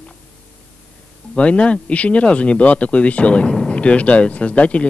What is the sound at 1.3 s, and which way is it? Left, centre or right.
Speech, left.